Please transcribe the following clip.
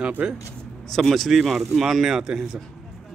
यहाँ पे सब मछली मारने आते हैं सब।